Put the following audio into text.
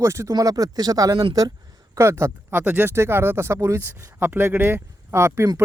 गोष्टी तुम्हाला प्रत्यक्षात आल्यानंतर कळतात. आता जस्ट एक अर्धा तासापूर्वीच आपल्याकडे पिंपळ.